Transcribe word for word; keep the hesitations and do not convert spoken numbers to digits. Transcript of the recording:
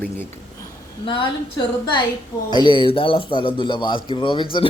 Cake. എന്നാലും ചെറുതായി പോ. അതിൽ എഴുതാനുള്ള സ്ഥലമൊന്നുമില്ല. Baskin Robinson.